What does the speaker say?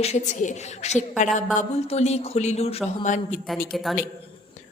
এসেছে শেখপাড়া বাবুলতলী খলিলুর রহমান বিদ্যানিকেতনে।